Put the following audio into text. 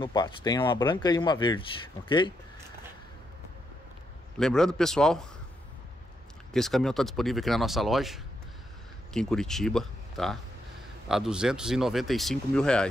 No pátio. Tem uma branca e uma verde, ok? Lembrando, pessoal, que esse caminhão está disponível aqui na nossa loja, aqui em Curitiba, tá? A R$ 295 mil.